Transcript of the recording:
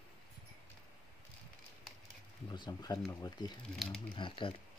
บ่สำคัญดอกว่าติ เอา มันหากะ